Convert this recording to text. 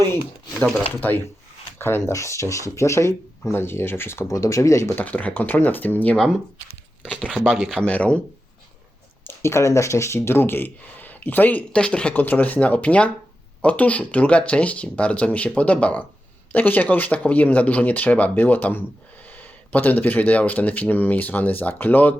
I dobra, tutaj kalendarz z części pierwszej. Mam nadzieję, że wszystko było dobrze widać, bo tak trochę kontroli nad tym nie mam. Tak się trochę bawię kamerą. I kalendarz części drugiej. I tutaj też trochę kontrowersyjna opinia. Otóż druga część bardzo mi się podobała. Jakoś tak powiem, za dużo nie trzeba było tam. Potem dopiero się dowiedział, że ten film jest uznany za klot.